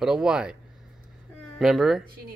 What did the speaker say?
Put a Y. Remember?